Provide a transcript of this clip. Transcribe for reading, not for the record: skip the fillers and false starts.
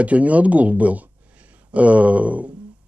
У него отгул был.